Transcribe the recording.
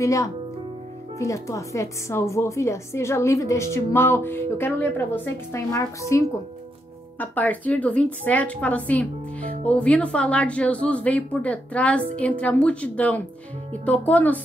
Filha, filha, tua fé te salvou. Filha, seja livre deste mal. Eu quero ler para você que está em Marcos 5, a partir do 27, que fala assim: ouvindo falar de Jesus, veio por detrás entre a multidão e tocou.